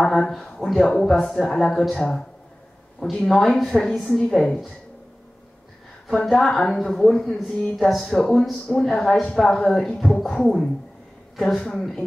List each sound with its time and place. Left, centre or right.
0.0 s speech: centre
3.6 s speech: centre
3.9 s speech: centre
6.2 s speech: centre